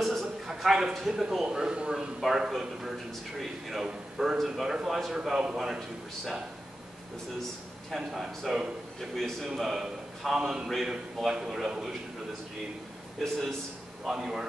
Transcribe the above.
This is a kind of typical earthworm barcode divergence tree. You know, birds and butterflies are about 1 or 2%. This is 10 times. So if we assume a common rate of molecular evolution for this gene, this is on the order